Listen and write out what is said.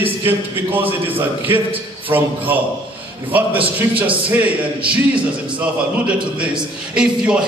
This gift because it is a gift from God. In fact, the scriptures say, and Jesus himself alluded to this, if your